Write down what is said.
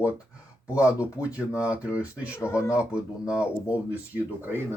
От плану Путіна терористичного нападу на умовний схід України.